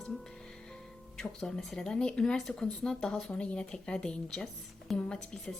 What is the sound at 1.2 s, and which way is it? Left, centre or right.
Speech, centre.